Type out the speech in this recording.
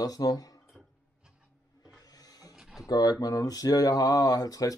Og sådan noget. Det gør jeg ikke, men når nu siger, at jeg har 50.